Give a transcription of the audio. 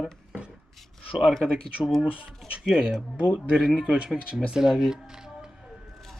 Şu arkadaki çubuğumuz çıkıyor ya. Bu derinlik ölçmek için mesela bir